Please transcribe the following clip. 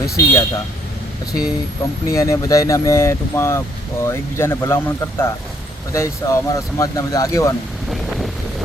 બેસી ગયા હતા. પછી કંપની અને બધાને અમે ટૂંકમાં એકબીજાને ભલામણ કરતા બધા અમારા સમાજના બધા આગેવાનો.